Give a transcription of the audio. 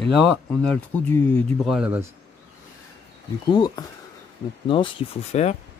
Et là, on a le trou du bras à la base. Du coup, maintenant, ce qu'il faut faire,